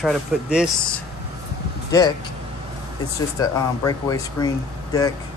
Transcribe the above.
Try to put this deck, it's just a breakaway screen deck.